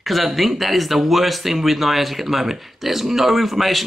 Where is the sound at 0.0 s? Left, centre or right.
Centre.